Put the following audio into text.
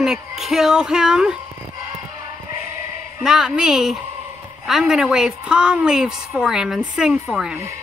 Gonna kill him? Not me. I'm gonna wave palm leaves for him and sing for him.